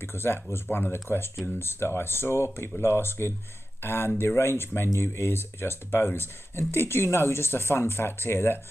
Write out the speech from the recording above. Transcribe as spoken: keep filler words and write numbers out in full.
Because that was one of the questions that I saw people asking, and the arranged menu is just a bonus. And did you know, just a fun fact here, that